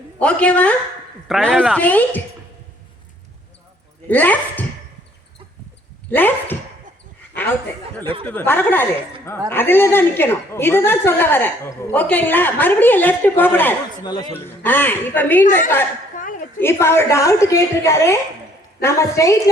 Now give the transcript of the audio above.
ஓகேவா? Trial. Straight, left, left, out. வரக்கூடாது, அதுல தான் நிக்கணும். இதுதான் சொல்ல வர, ஓகேங்களா? மறுபடியும் லெஃப்ட் போக கூடாது. இப்ப மீண்டும் இப்ப அவர் டவுட் கேட்டிருக்காரு. நம்ம ஸ்ட்ரைட்ல.